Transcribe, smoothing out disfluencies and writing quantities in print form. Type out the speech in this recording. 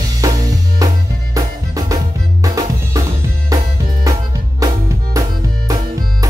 (no speech)